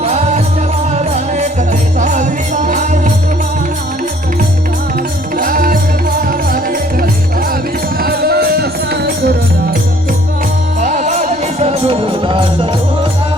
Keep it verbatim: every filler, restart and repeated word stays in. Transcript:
सद्गुरुदास तुका. बाबाजी सद्गुरुदास.